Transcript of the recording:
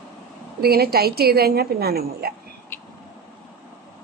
ഇതിങ്ങനെ ടൈറ്റ് ചെയ്ത് കഴിഞ്ഞാൽ പിന്നെ അനങ്ങില്ല.